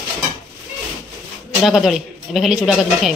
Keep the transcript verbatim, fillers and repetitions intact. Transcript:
ଚୁଡ଼ା କଦଳୀ, ଏବେ ଖାଲି ଚୁଡ଼ା କଦଳୀ ଖାଇବ।